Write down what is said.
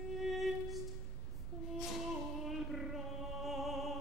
Ist vollbracht.